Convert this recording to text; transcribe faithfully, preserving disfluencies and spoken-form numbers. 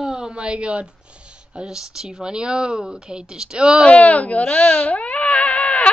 Oh my god. That was just too funny. Oh, okay. Ditched. Oh, Oh god. Oh, ah!